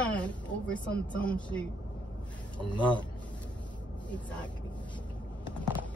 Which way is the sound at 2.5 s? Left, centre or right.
Centre.